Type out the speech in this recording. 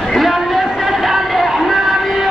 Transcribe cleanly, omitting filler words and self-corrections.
يا اللي بتسأل إحنا مين؟